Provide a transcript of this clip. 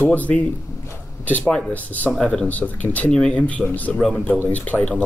Despite this, there's some evidence of the continuing influence that Roman buildings played on the